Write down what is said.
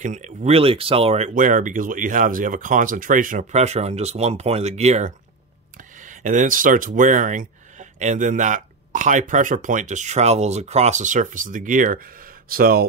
can really accelerate wear, because what you have is you have a concentration of pressure on just one point of the gear, and then it starts wearing, and then that high pressure point just travels across the surface of the gear. So